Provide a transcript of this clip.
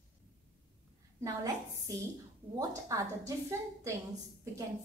Now let's see what are the different things we can